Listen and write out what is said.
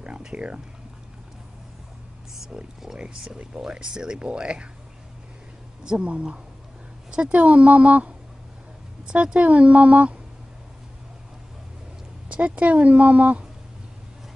Around here. Silly boy, silly boy, silly boy. It's a mama. What's it doing, mama? What's it doing, mama? What's it doing, mama?